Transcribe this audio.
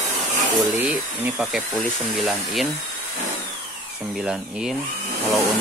Puli, ini pakai puli 9 in. 9 in. Kalau